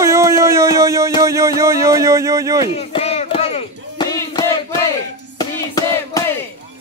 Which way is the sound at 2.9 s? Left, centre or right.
Centre.